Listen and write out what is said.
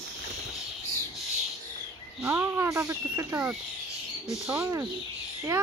Ah, da wird gefüttert. Wie toll. Ja.